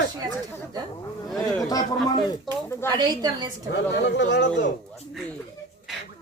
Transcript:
শুয়ে আছে ঠাকুরদা। কোথায় প্রমাণ? আর এই তার লেজ ঠাকুরদা।